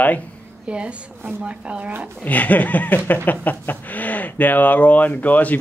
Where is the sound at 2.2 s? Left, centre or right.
Left.